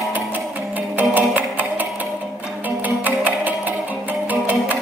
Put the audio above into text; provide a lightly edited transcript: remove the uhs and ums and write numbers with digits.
(no speech)